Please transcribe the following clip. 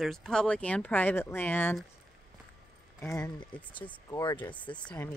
There's public and private land, and it's just gorgeous this time of